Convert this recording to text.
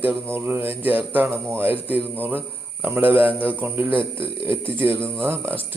200 രൂപയും ചേർത്താണ് 3200 നമ്മുടെ ബാങ്ക് അക്കൗണ്ടിൽ എത്തിച്ചേരുന്നത്. മസ്റ്റ്.